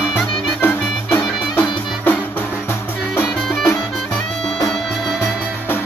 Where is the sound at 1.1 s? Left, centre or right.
Centre.